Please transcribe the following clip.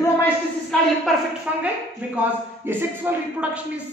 Deuteromycetes is called imperfect fungi because asexual reproduction is